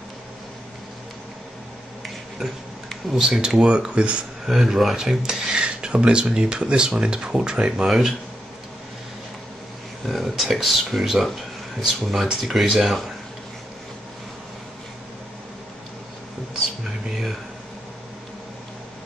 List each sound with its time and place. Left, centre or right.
2.0 s a sound: centre
3.3 s speech: centre
4.5 s speech: centre
5.6 s speech: centre
10.0 s speech: centre
17.1 s a sound: centre